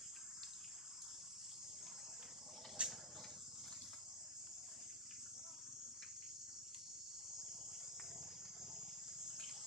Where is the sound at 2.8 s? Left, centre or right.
Right.